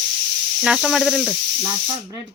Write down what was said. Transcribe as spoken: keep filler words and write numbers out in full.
ನಾಷ್ಟ ಮಾಡಿದ್ರಿಲ್ರಿ? ನಾಷ್ಟಾ ಬ್ರೆಡ್.